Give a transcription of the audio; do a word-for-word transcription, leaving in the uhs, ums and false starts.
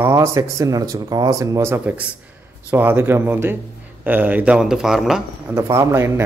Cos எக்ஸ்ன்னு நினச்சிக்கணும், cos inverse of x. So அதுக்கு நம்ம வந்து இதான் வந்து ஃபார்முலா. அந்த ஃபார்முலா என்ன?